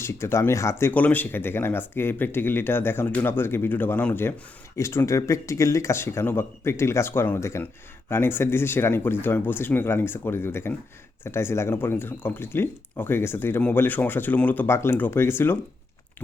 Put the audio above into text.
শিখতে। তো আমি হাতে কলমে শেখাই। দেখেন, আমি আজকে প্র্যাকটিক্যালি এটা দেখানোর জন্য আপনাদেরকে ভিডিওটা বানানো, যে স্টুডেন্টের প্র্যাকটিক্যালি কাজ শেখানো বা প্র্যাকটিক্যালি কাজ করানো। দেখেন, রানিং সেট দিয়েছি, সে রানিং করে দিতে, আমি বলছি রানিং সেট করে দিব। দেখেন, সেটা আইসি লাগানোর পর কিন্তু কমপ্লিটলি ওকে হয়ে গেছে। তো এটা মোবাইলের সমস্যা ছিল, মূলত বাকলাইন ড্রপ হয়ে গেছিলো।